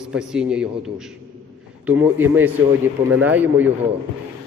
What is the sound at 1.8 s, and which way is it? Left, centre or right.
A man's voice, centre.